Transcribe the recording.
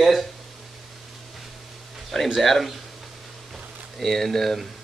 Guys, my name is Adam, and